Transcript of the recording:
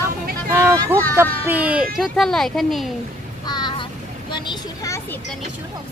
ข้าวคลุกกะปิชุดเท่าไหร่คะนี่ ตัวนี้ชุด 50 ตัวนี้ชุด